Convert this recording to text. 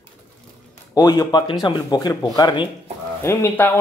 Oh iya Pak, ini sambil bokir-bongkar nih. Ini minta.